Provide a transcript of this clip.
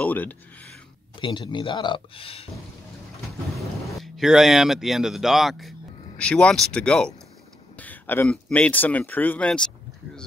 Loaded. Painted me that up. Here I am at the end of the dock. She wants to go. I've made some improvements. Here's